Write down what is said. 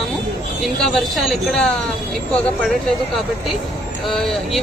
ఇంకా వర్షాలు ఎక్కడ ఎక్కువగా పడట్లేదు కాబట్టి. ఈ